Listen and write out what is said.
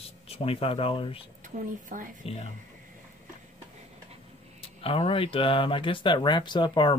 $25. 25. Yeah. All right. I guess that wraps up our